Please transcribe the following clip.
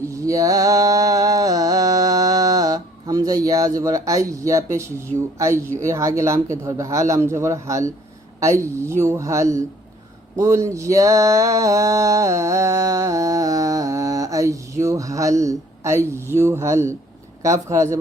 ইয়া হামজা ইয়া জবর আই, ইয়া পেশ you, I U, এই হাগে লামকে ধরবে, হা লাম জবর হাল, আইয়ুহাল। কুল ইয়া আইয়ুহাল, আইয়ুহাল, কাফ খাড়া জবর।